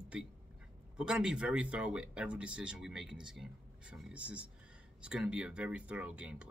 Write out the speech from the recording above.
We're gonna be very thorough with every decision we make in this game. You feel me? It's gonna be a very thorough gameplay.